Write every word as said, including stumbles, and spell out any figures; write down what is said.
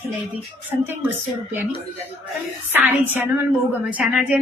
લઈ હતી, સમથિંગ બસો રૂપિયાની, પણ સારી છે અને મને બહુ ગમે છે. આના જે.